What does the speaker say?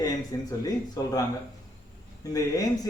ஏஎம்சின்னு சொல்லி சொல்கிறாங்க. இந்த ஏஎம்சி.